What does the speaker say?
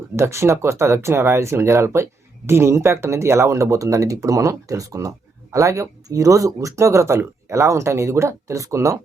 దక్షిణ కోస్తా, దక్షిణ రాయలసీమ జిల్లాలపై దీని ఇంపాక్ట్ అనేది ఎలా ఉండబోతుంది అనేది ఇప్పుడు మనం తెలుసుకుందాం. అలాగే ఈరోజు ఉష్ణోగ్రతలు ఎలా ఉంటాయనేది కూడా తెలుసుకుందాం.